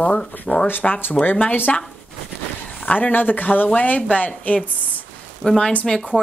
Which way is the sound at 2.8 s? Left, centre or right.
Left.